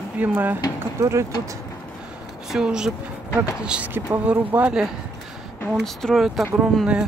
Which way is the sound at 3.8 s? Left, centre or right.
Right.